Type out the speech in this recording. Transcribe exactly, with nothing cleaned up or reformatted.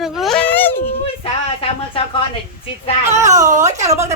เอ้ย สาวสาวเมืองสาวคอนน่ะซิซ่า โอ้ยเจ้าเราเบิ่งแต่